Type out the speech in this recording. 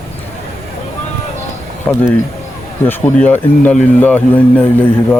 কাজেই পেশ করিয়া ইন্না লিল্লাহি ওয়া ইন্না ইলাইহি।